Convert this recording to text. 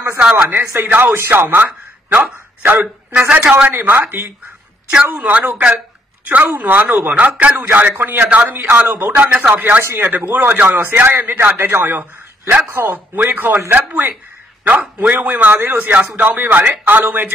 မစားပါနဲ့ စိတ်သားကိုရှောင်ပါနော်။ ဆရာတို့ 26ရက်နေ့မှာ ဒီကြက်ဥနွားတို့ကတ် ကျွဲဥနွားတို့ပေါ့နော် ကတ်လူကြတဲ့ခုနှစ်ရက်သားသမီးအားလုံး ဗုဒ္ဓမြတ်စွာဘုရားရှင်ရဲ့တကူတော်ကြောင့်ရော ဆရာရဲ့မေတ္တာတက်ကြောင့်ရော လက်ခေါ်ငွေခေါ်လက်ပွင့်နော် ငွေဝင်ပါသေးလို့ ဆရာဆုတောင်းပေးပါလေ။ အားလုံးပဲ။